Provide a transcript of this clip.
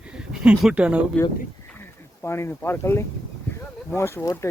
બુટાના ઉપયોગથી પાણીને પાર કરી લઈ. Most water.